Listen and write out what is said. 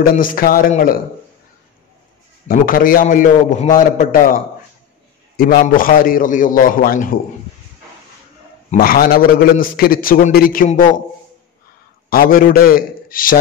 നിസ്കാരങ്ങൾ നമുക്കറിയാമല്ലോ. ബഹുമാനപ്പെട്ട ഇമാം ബുഖാരി റളിയല്ലാഹു അൻഹു മഹാനവറുകൾ നിസ്കരിച്ചു കൊണ്ടിരിക്കുമ്പോൾ അവരുടെ